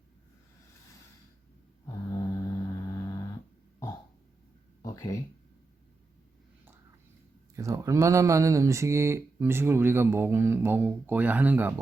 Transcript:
오케이. 그래서 얼마나 많은 음식을 우리가 먹어야 하는가.